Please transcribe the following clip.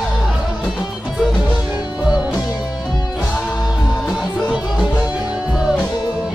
To the whipping post. To the whipping post.